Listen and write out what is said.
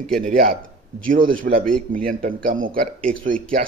के निर्यात 0.1 million ton कम होकर 181।